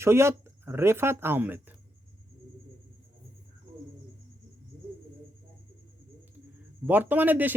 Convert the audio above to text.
সৈয়দ রেফাত আহমেদ। বর্তমানে দেশে